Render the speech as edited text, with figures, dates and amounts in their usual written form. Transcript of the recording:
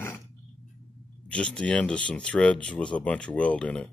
Just the end of some threads with a bunch of weld in it.